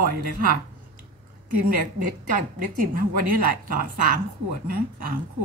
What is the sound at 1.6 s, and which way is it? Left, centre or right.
A woman's voice, right.